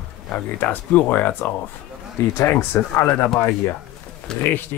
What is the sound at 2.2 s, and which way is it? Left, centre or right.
Speech, left.